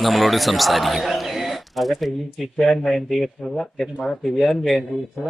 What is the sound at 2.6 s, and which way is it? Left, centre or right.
Speech, centre.